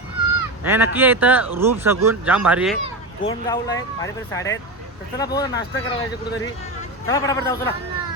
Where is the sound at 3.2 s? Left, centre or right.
Centre.